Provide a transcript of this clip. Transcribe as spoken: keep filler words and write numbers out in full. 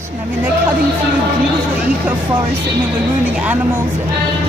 I mean, they're cutting through beautiful eco-forests. I mean, we're ruining animals.